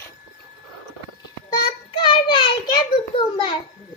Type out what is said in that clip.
कर रहा है क्या दूध में?